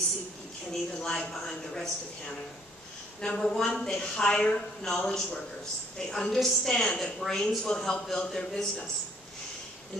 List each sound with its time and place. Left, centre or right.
0.9 s a woman's voice: centre
8.3 s a man's voice: centre